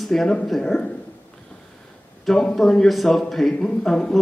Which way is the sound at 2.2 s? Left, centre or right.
Centre.